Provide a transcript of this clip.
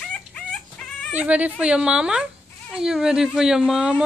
You ready for your mama? Are you ready for your mama?